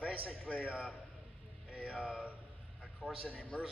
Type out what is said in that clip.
Basically, a course in immersive.